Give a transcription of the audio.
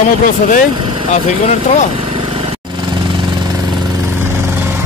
Vamos a proceder a seguir con el trabajo.